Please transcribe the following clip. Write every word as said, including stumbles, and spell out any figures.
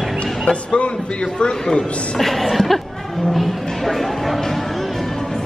A spoon for your Fruit Loops.